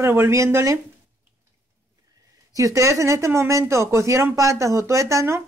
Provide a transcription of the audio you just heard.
Revolviéndole. Si ustedes en este momento cocieron patas o tuétano,